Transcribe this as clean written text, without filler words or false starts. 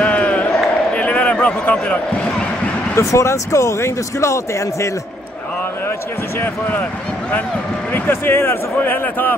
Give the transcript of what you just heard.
Vi leverer en bra kamp i dag. Du får en skåring, du skulle hatt en til. Ja, men jeg vet ikke hva som skjer for det. Men det viktigste er der, så får vi heller ta.